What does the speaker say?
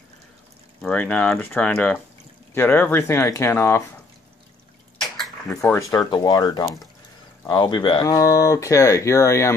Right now I'm just trying to get everything I can off before I start the water dump. I'll be back. Okay, here I am.